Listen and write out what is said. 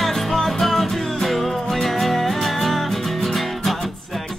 And smartphone too, yeah. Violent sex.